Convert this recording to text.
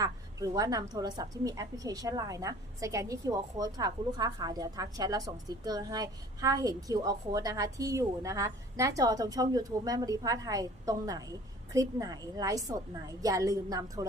หรือว่านำโทรศัพท์ที่มีแอปพลิเคชัน Line นะ สแกนที่ QR code ค่ะ คุณลูกค้าขาเดี๋ยวทักแชทแล้วส่งสติกเกอร์ให้ ถ้าเห็น QR code นะคะที่อยู่นะคะ หน้าจอตรงช่อง YouTube แม่มะลิผ้าไทยตรงไหน คลิปไหน ไลฟ์สดไหน อย่าลืมนำโทร